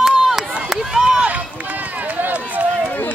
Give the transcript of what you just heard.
Keep up!